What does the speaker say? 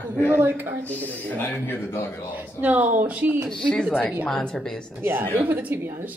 We were like, are they gonna do And I didn't hear the dog at all. So. No, we put the She's like, TV on. minds her business. Yeah, we put the TV on.